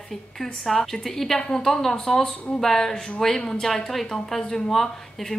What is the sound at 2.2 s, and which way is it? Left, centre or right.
Speech, left.